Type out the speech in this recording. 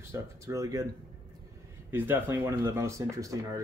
Stuff. It's really good. He's definitely one of the most interesting artists.